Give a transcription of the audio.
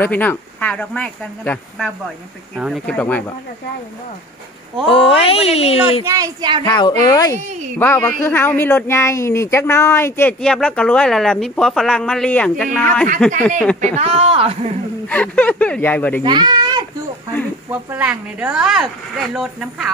ด้อพี่น้อง ข่าวดอกไม้กัน จ้ะ บ่าวบอยยังไปเก็บ เอา ยังเก็บดอกไม้บ่ โอ้ย บ่ได้มีรถใหญ่สิเอาได้ เฒ่าเอ้ย เว้าว่าคือเฮามีรถใหญ่นี่จักหน้อย เจ๊เจี๊ยบแล้วก็รวยแล้วล่ะ มีผัวฝรั่งมาเลี้ยงจักหน้อย ขับซาเล้งไปบ่ ยายบ่ได้ยิน สาธุ ขอให้มีผัวฝรั่งหน่อยเด้อ ได้รถนำเข